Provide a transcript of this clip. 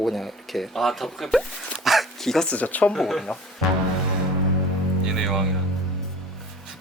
그냥 이렇게. 아, 다 기가스 저 처음 보거든요. 얘네 여왕이야.